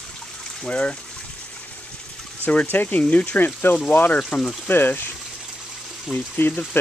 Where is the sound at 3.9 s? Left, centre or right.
Left.